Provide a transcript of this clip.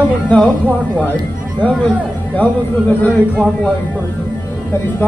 No, clockwise. Elvis was a very clockwise person, and he stopped.